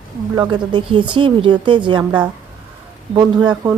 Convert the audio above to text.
ব্লগে তো দেখিয়েছি ভিডিওতে যে আমরা বন্ধুরা এখন।